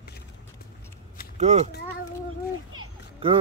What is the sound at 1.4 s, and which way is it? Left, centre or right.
Speech, right.